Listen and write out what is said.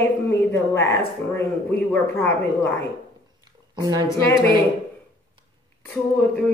Gave me the last ring, we were probably like 19, maybe 20. 2 or 3.